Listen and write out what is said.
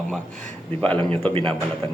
Di ba alam nyo to, binabalatan.